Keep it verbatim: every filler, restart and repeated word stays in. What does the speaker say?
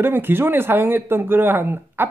그러면 기존에 사용했던 그러한.